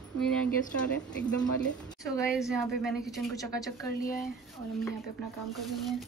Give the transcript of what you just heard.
मेरे यहाँ गेस्ट आ रहे हैं एकदम वाले। सो गाइस यहाँ पे मैंने किचन को चकाचक कर लिया है और अम्मी यहाँ पे अपना काम कर रही हैं।